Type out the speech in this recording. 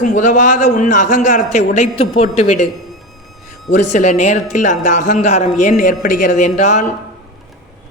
உதவாத உன் அகங்காரத்தை உடைத்து போட்டுவிடு. ஒரு சில நேரத்தில் அந்த அகங்காரம் ஏன் ஏற்படுகிறது என்றால்,